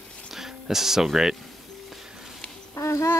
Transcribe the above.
This is so great.